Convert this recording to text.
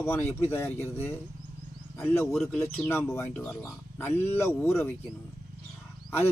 பானம் எப்படி தயாரிக்கிறது? நல்ல 1 கிலோ சுண்ணாம்பு வாங்கிட்டு வரலாம். நல்லா ஊற வைக்கணும். அதை.